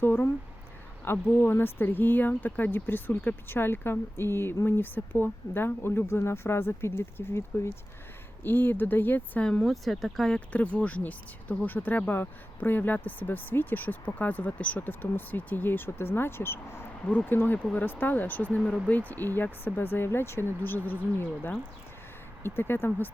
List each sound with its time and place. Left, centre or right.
0.0 s speech: left
9.4 s speech: centre
10.5 s speech: centre